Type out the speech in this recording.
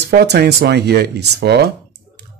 4 times 1 here is 4.